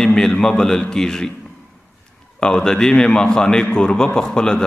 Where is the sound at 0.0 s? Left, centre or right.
Centre.